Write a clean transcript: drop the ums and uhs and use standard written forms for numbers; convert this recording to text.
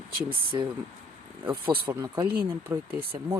Чимсь фосфорно-калійним пройтися.